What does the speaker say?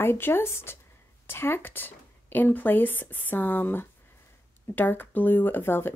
I just tacked in place some dark blue velvet